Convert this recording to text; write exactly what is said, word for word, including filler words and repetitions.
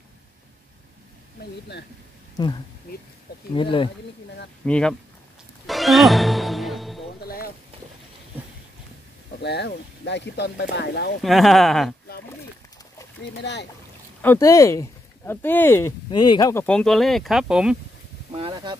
ไม่นิดนะ นิด นิดเลย มีครับ โดนไปแล้ว บอกแล้วได้คลิปตอนบ่ายๆเรา เราไม่รีบ รีบไม่ได้ เอาตี้เอาตี้นี่ครับกระพงตัวเลขครับผม มาแล้วครับ